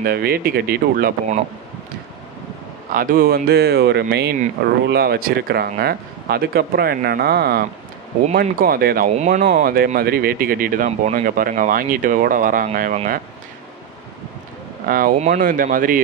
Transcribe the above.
இந்த வேட்டி கட்டிட்டு உள்ளே போகணும். அது வந்து ஒரு மெயின் ரூலாக வச்சுருக்குறாங்க. அதுக்கப்புறம் என்னென்னா உமனுக்கும் அதே தான், உமனும் அதே மாதிரி வேட்டி கட்டிட்டு தான் போகணும். இங்கே பாருங்கள், வாங்கிட்டு கூட வராங்க இவங்க. உமனும் இந்த மாதிரி.